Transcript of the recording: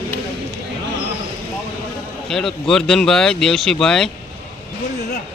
ખેડૂત ગોરધનભાઈ દેવસીભાઈ.